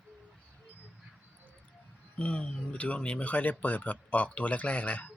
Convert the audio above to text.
ช่วงนี้ไม่ค่อยได้เปิดแบบออกตัวแรกๆแล้ว